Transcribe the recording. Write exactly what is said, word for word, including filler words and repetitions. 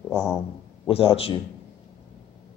um, without you.